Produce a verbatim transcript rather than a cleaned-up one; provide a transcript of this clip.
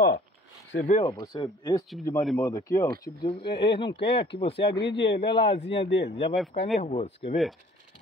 Ó, você vê, ó, você, esse tipo de marimbondo aqui, ó, o tipo de, ele não quer que você agride ele, olha lá a asinha dele, já vai ficar nervoso, quer ver?